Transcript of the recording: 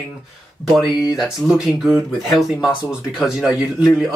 Body that's looking good with healthy muscles, because you know you literally